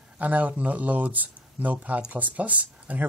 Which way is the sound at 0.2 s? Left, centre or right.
Right.